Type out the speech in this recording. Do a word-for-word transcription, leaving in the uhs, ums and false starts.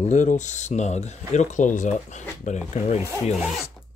A little snug. It'll close up, but I can already feel it's